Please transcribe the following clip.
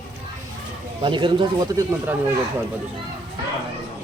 पाणी गरम झालं, होतं तेच नंतर आणि वगैरे ठेवायला पाहिजे.